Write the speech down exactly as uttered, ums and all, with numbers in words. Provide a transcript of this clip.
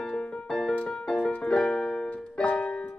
(no speech)